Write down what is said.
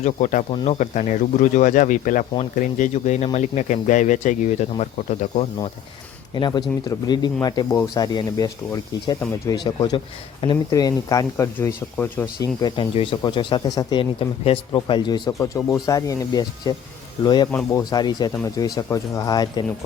જો ખોટા ફોન ન કરતા ને રૂબરૂ જોવા જાવી પહેલાં ફોન કરીને જઈજો ગાયના માલિકને, કેમ ગાય વેચાઈ ગઈ હોય તો તમારે ખોટો ધક્કો ન થાય. એના પછી મિત્રો, બ્રીડિંગ માટે બહુ સારી અને બેસ્ટ ઓળખી છે, તમે જોઈ શકો છો. અને મિત્રો, એની કાનકટ જોઈ શકો છો, સિંગ પેટર્ન જોઈ શકો છો, સાથે સાથે એની તમે ફેસ પ્રોફાઇલ જોઈ શકો છો, બહુ સારી અને બેસ્ટ છે. લોહી પણ બહુ સારી છે, તમે જોઈ શકો છો. હા, તેનું.